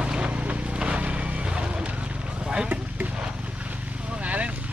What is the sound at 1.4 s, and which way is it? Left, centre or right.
Vehicle, right.